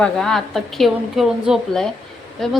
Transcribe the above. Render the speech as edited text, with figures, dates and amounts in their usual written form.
बघा, आता खेळून खेळून झोपलाय. लय.